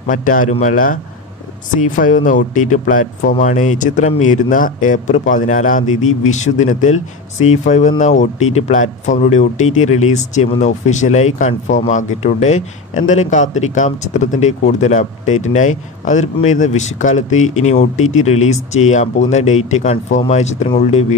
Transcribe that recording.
മറ്റാരുമല്ല, ZEE5 എന്ന OTT പ്ലാറ്റ്ഫോമാണ്. ചിത്രം വരുന്ന ഏപ്രിൽ 14-ാം തീയതി വിഷു ദിനത്തിൽ ZEE5 എന്ന OTT പ്ലാറ്റ്ഫോമിലൂടെ OTT release ചെയ്യുമെന്ന് ഒഫീഷ്യലായി കൺഫേം ആക്കിയിട്ടുണ്ട്. എന്തായാലും കാത്തിരിക്കാം ചിത്രത്തിന്റെ കൂടുതൽ അപ്ഡേറ്റിനായി. അതിനൊപ്പം വരുന്ന വിഷുക്കാലത്ത് ഇനി OTT release ചെയ്യാൻ പോകുന്ന ഡേറ്റ് കൺഫേമായ ചിത്രങ്ങളുടെ.